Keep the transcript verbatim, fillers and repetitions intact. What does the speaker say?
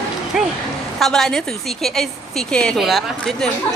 ทำอะไรนึกถึง ซี เค ไอ้ ซี เค ถูกแล้วนิดนึง